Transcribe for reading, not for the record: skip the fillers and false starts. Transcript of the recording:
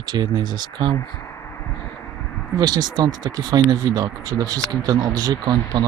Jednej ze skał. I właśnie stąd taki fajny widok. Przede wszystkim ten Odrzykoń,